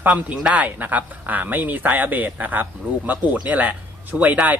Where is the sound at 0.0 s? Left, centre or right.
Right.